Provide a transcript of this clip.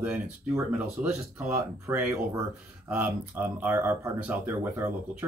And Stewart Middle. So let's just come out and pray over our partners out there with our local church.